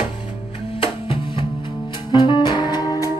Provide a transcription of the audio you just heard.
(no speech)